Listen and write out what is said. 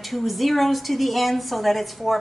2 zeros to the end so that it's 4.